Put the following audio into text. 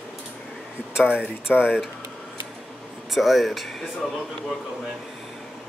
He tired, he tired. He tired. This is a little good workout, man.